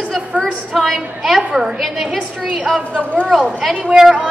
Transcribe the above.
Is the first time ever in the history of the world, anywhere.